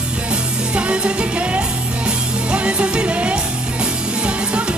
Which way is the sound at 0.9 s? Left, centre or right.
Right.